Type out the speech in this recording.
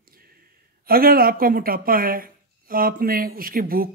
अगर आपका मोटापा है, आपने उसकी भूख।